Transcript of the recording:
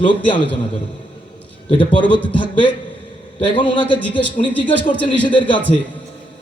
শ্লোক দিয়ে আলোচনা করব। তো এটা পরবর্তী থাকবে। তো এখন উনি জিজ্ঞেস করছেন ঋষিদের কাছে।